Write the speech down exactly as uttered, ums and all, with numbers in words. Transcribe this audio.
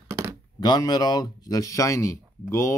Gunmetal, the shiny gold.